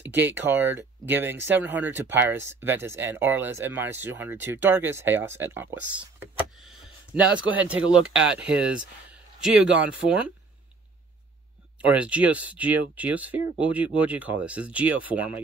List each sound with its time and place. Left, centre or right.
0.0 s speech: centre
11.8 s speech: centre